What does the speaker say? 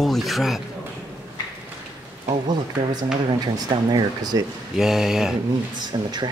Holy crap. Oh, well, look, there was another entrance down there because it meets and the track.